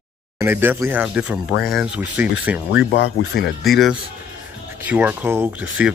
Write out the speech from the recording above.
And they definitely have different brands. We've seen Reebok, we've seen Adidas, QR code to see if